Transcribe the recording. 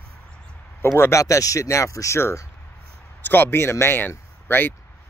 But we're about that shit now for sure. It's called being a man, right?